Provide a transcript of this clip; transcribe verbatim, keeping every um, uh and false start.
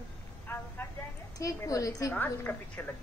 आप हट जाएंगे। ठीक बोले, ठीक बोले। कांच का पीछे लग।